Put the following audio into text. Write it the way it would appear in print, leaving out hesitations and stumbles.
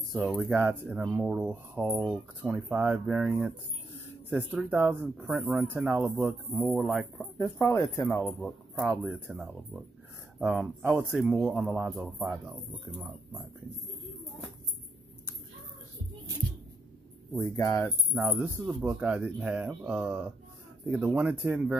So we got an Immortal Hulk 25 variant. It says 3,000 print run, $10 book. More like, it's probably a $10 book. Probably a $10 book. I would say more on the lines of a $5 book in my opinion. We got, now this is a book I didn't have. They got the 1 in 10 variant.